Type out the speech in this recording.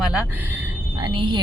मला. आणि हे.